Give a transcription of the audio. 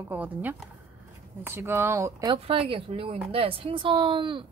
거거든요. 지금 에어프라이기에 돌리고 있는데 생선.